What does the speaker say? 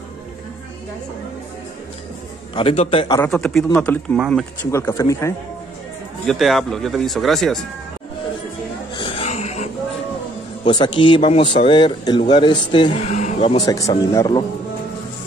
Al rato te pido un atolito más, me chingo el café, mija, ¿eh? Yo te hablo, yo te aviso. Gracias. Pues aquí vamos a ver el lugar este, vamos a examinarlo.